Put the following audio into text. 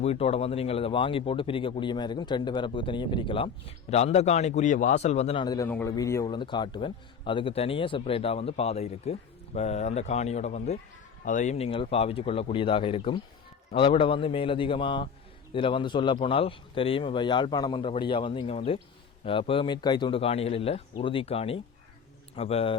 வீட்டோட வந்து நீங்கள் இதை வாங்கி போட்டு பிரிக்கக்கூடிய மாதிரி இருக்கும். ரெண்டு பிறப்புக்கு தனியாக பிரிக்கலாம். அந்த காணிக்குரிய வாசல் வந்து நான் இதில் உங்களுக்கு வீடியோவில் வந்து காட்டுவேன். அதுக்கு தனியாக செப்பரேட்டாக வந்து பாதை இருக்குது. இப்போ அந்த காணியோட வந்து அதையும் நீங்கள் பாவிச்சு கொள்ளக்கூடியதாக இருக்கும். அதை விட வந்து மேலதிகமாக இதில் வந்து சொல்ல போனால் தெரியும், இப்போ யாழ்ப்பாணம் என்றபடியாக வந்து இங்கே வந்து பெர்மிட் கைத்துண்டு காணிகள் இல்லை, உறுதி காணி. அப்போ